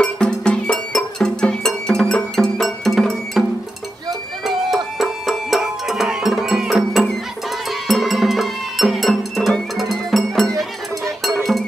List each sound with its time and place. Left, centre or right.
0.0 s music: centre
4.9 s music: centre